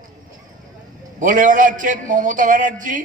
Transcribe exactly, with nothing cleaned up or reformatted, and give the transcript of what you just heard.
বলে বেড়াচ্ছেন মমতা ব্যানার্জি।